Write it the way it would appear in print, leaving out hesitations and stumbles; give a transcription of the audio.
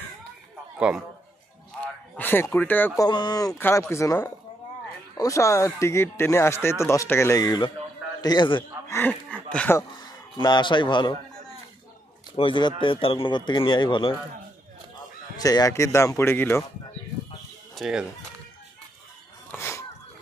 কম, 20 টাকা কম খারাপ কিছু না। অবশ্য টিকিট ট্রেনে আসতেই তো 10 টাকা লেগে গেলো, ঠিক আছে, তো না আসাই ভালো, ওই জায়গাতে তারকনগর থেকে নেওয়াই ভালো, সে একই দাম পড়ে গেল, ঠিক আছে।